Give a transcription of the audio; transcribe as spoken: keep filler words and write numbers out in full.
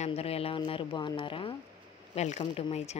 అందరూ ఎలా ఉన్నారు? బాగున్నారా? Welcome to my channel.